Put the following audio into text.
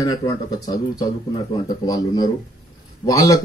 అయినటువంటి ఒక చదువు చదువుకున్నటువంటి ఒక వాళ్ళు ఉన్నారు. వాళ్ళకు.